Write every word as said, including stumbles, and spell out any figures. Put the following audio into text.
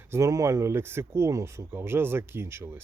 З нормального лексикону, сука, вже закінчились.